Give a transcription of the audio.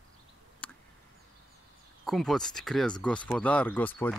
Cum poți să te crezi gospodar, gospodină?